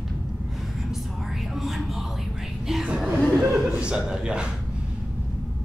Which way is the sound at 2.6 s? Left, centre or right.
Centre.